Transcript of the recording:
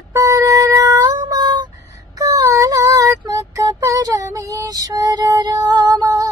ಪರರಾಮ ಕಾಲಾತ್ಮಕ Parameshwara Rama.